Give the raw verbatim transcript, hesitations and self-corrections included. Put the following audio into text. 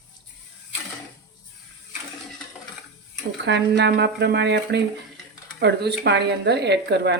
તો ખાંડના માપ પ્રમાણે આપણે અડધું જ પાણી અંદર એડ કરવાનું.